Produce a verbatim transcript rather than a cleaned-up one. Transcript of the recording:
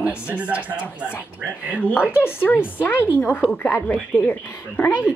This is just so exciting. Oh, just so exciting. Oh, God, right there. Right.